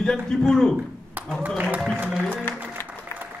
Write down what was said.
Liliane Kipulu akosala mwa speech na ye.